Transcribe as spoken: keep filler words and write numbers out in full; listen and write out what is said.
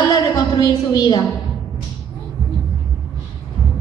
A reconstruir su vida.